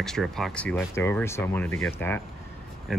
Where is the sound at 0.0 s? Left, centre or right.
Centre.